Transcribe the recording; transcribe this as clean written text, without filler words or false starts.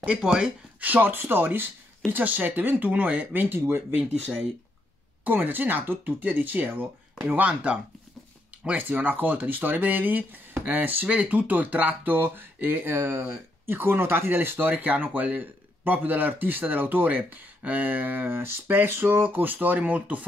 E poi Short Stories 17, 21 e 22, 26. Come già accennato, tutti a 10,90 euro. Questa è una raccolta di storie brevi, si vede tutto il tratto e i connotati delle storie che hanno quelle proprio dall'artista, dell'autore, spesso con storie molto